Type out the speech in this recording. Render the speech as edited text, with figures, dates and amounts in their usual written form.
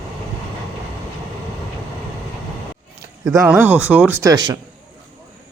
ഇതാണ് ഹൊസൂർ സ്റ്റേഷൻ.